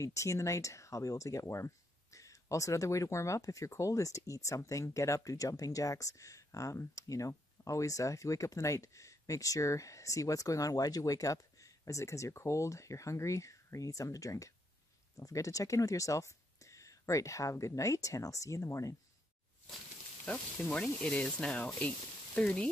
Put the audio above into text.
Tea in the night, I'll be able to get warm. Also, another way to warm up if you're cold is to eat something, get up, do jumping jacks. Always, if you wake up in the night, make sure, see what's going on. Why did you wake up? Is it because you're cold, you're hungry, or you need something to drink? Don't forget to check in with yourself. All right, have a good night, and I'll see you in the morning. So, good morning. It is now 8:30.